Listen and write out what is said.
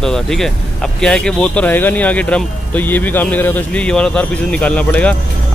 था, ठीक है। अब क्या है कि वो तो रहेगा नहीं आगे ड्रम, तो ये भी काम नहीं करेगा, तो इसलिए ये वाला तार पीछे निकालना पड़ेगा।